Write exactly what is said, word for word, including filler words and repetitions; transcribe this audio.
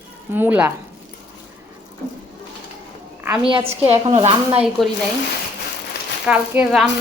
মূলা। আমি আজকে এখনো রান্নাই করি নাই, কালকে রান্না।